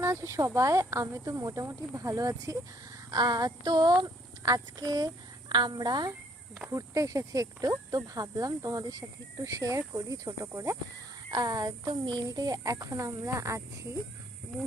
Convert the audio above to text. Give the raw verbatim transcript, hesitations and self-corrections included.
আছো সবাই? আমি তো মোটামুটি ভালো আছি। তো আজকে আমরা ঘুরতে এসেছি একটু, তো ভাবলাম তোমাদের সাথে একটু শেয়ার করি ছোট করে। তো মেইনলি এখন আমরা আছি।